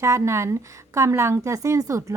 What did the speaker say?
ชาตินั้นกำลังจะสิ้นสุด